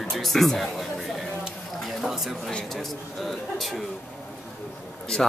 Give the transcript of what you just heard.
Reduce the sampling rate and Yeah, now sampling is just two. So.